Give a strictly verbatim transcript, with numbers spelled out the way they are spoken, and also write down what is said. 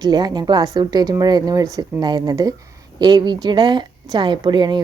ഞാൻ ക്ലാസ് വിട്ട് വരുമ്പോഴായിരുന്നു മേടിച്ചിട്ടുണ്ടായിരുന്നത്. A V ടിയുടെ ചായപ്പൊടിയാണ്.